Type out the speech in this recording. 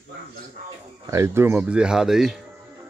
Aí, turma, bezerrada aí.